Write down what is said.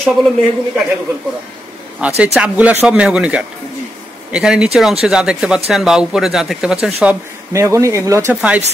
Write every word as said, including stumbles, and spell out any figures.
সব হলো মেহগনি কাঠের উপর করা। আচ্ছা, এই চাপগুলো সব মেহগনি কাঠ। জি। এখানে নিচের অংশে যা দেখতে পাচ্ছেন বা উপরে যা দেখতে পাচ্ছেন সব মেহগনি। এগুলো হচ্ছে ফাইভ।